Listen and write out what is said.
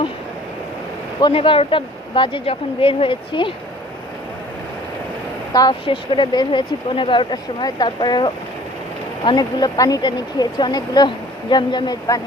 11:45 বাজে যখন বের হয়েছি, তাও শেষ করে বের হয়েছি 11:45টার সময়। তারপরে অনেকগুলো পানি টানি খেয়েছি, অনেকগুলো জমজমের পানি।